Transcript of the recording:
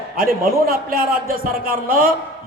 आणि म्हणून आपल्या राज्य सरकारनं.